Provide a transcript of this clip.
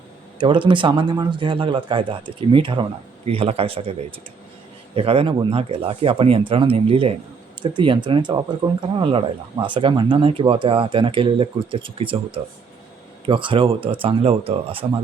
तेवढा तुम्ही सामान्य माणूस घ्यायला लागलात कायदा हाती की मी ठरवणार की ह्याला काय सजा द्यायची ते. एखाद्यानं गुन्हा केला की आपण यंत्रणा नेमलेली आहे ना, तर ती यंत्रणेचा वापर करून करा ना लढायला. मग असं काय म्हणणं नाही की बाबा त्यानं केलेलं कृत्य चुकीचं होतं किंवा खरं होतं, चांगलं होतं, असं माझं.